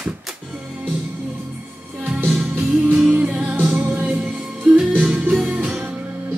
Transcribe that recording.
Got in our way, but now.